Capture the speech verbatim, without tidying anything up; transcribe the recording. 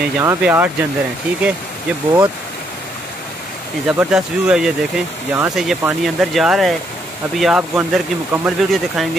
यहाँ पे आठ जंदर हैं, ठीक है। ये बहुत ज़बरदस्त व्यू है, ये देखें यहाँ से ये पानी अंदर जा रहा है। अभी आपको अंदर की मुकम्मल वीडियो दिखाएंगे।